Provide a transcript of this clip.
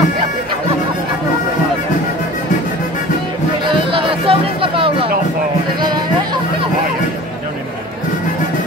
La de sobre és la Paula. No, És la de... Ai, ai, ja ho anem.